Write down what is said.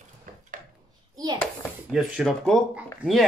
Jest. Jest w środku? Tak. Nie.